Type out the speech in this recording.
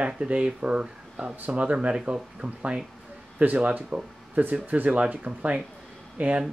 Back today for some other medical complaint, physiologic complaint, and